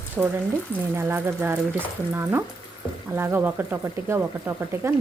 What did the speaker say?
చూడండి నేను ఎలాగ జారవిడుస్తున్నానో అలాగ ఒకటొకటిగా ఒకటొకటిగా.